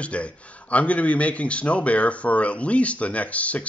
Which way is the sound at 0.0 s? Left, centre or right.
Left.